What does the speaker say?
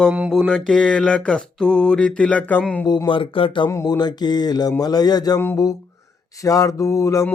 అంబునకేల కస్తూరి తిలకంబు మర్కటంబునకేల మలయజంబు శార్దూలము.